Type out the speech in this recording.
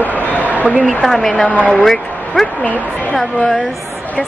Mag-meet na kami ng mga workmates. Tapos, kasi